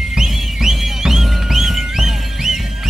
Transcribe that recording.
(no speech)